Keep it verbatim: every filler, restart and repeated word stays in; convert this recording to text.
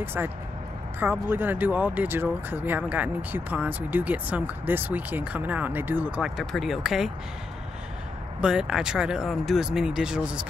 I'm probably gonna do all digital because we haven't gotten any coupons. We do get some this weekend coming out, and they do look like they're pretty okay. But I try to um, do as many digitals as